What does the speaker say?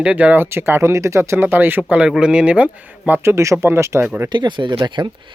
যারা হচ্ছে কার্টুন নিতে চাচ্ছেন না তারা এইসব কালারগুলো নিয়ে নেবেন, মাত্র 250 টাকা করে, ঠিক আছে। এই যে দেখেন।